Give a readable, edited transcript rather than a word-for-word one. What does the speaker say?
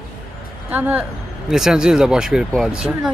Yəni Neçənci ildə baş verib bu hadisə?